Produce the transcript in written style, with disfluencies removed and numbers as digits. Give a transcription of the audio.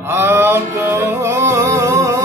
Ατό.